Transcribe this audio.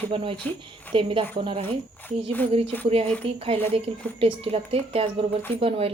बनवायची ते मी दाखवणार आहे. ही जी भगरीची पुरी आहे ती खायला देखील खूप टेस्टी लागते, त्याचबरोबर ती बनवायला.